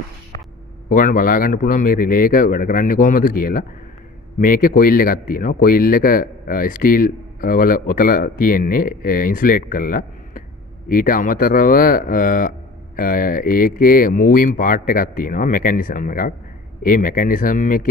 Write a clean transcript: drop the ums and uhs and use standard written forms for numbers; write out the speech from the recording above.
ඔයගොල්ලන්ට බලා ගන්න පුළුවන් මේ රිලේ එක වැඩ කරන්නේ කොහොමද කියලා. මේකේ කොයිල් එකක් තියෙනවා. කොයිල් එක ස්ටීල් වල ඔතලා තියෙන්නේ ඉන්සුලේට් කරලා. ඊට අමතරව ඒකේ මූවිං පාර්ට් එකක් තියෙනවා, මෙකැනිසම් එකක්. ඒ මෙකැනිසම්.